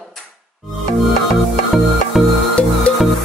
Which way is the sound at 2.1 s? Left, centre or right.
Centre.